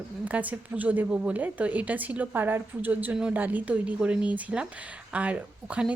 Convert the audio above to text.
কাছে পুজো দেবো বলে। তো এটা ছিল পাড়ার পুজোর জন্য ডালি তৈরি করে নিয়েছিলাম। আর ওখানে।